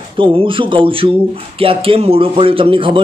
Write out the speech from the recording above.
તો હું શું કહું છું કે આ કેમ મોડો પડ્યો તમને ખબર?